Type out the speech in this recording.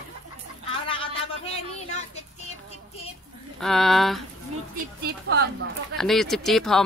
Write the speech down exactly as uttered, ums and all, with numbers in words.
เอาละเอาตามประเภทนี้เนาะจิ๊บจิ๊บจิ๊บจิ๊บ อ่า มีจิบจิบพร้อม อันนี้จิบจีพร้อม.